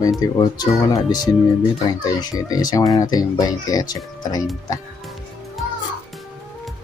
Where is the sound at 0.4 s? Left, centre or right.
Centre.